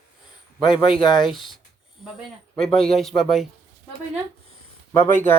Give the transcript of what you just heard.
Bye bye, guys. Bye-bye na. Bye bye, guys. Bye bye. Bye-bye na. Bye bye, guys.